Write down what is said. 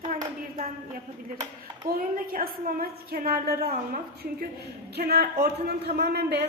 Tane birden yapabiliriz. Bu oyundaki asıl amaç kenarları almak. Çünkü kenar ortanın tamamen beyaz.